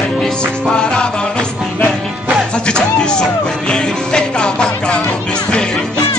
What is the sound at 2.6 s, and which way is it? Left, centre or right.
Music, left.